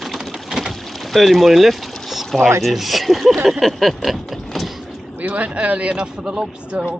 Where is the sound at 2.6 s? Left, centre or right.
Centre.